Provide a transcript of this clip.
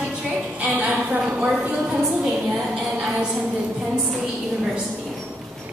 Dietrich, and I'm from Orefield, Pennsylvania, and I attended Penn State University.